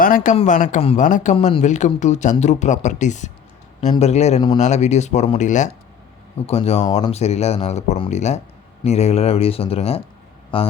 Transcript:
வணக்கம் வணக்கம் வணக்கம் and welcome to Chandru properties. நண்பர்களே, 2-3 நாளாக வீடியோஸ் போட முடியல, கொஞ்சம் உடம்பு சரியில்லை, அதனால தான் போட முடியல. நீ ரெகுலராக வீடியோஸ் வந்துடுங்க. வாங்க.